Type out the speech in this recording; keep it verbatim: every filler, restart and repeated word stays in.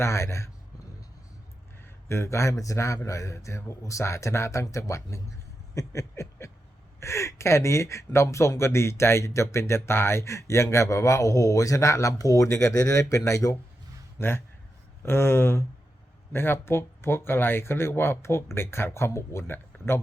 ได้นะ คือก็ให้มันชนะไปหน่อยเถอะอุตส่าห์ชนะตั้งจังหวัดหนึ่ง แค่นี้ดอมส้มก็ดีใจจนจะเป็นจะตาย ยังไงแบบว่า โอ้โห ชนะลำพูนยังไงได้ได้เป็นนายกนะ เออ นะครับ พวกพวกอะไรเขาเรียกว่าพวกเด็กขาดความอบอุ่นอะด้อม